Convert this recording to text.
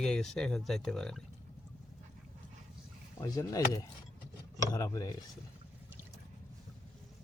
গেছে, এখন যাইতে পারেনি, ওই জন্য এই যে ধরা পড়ে গেছে।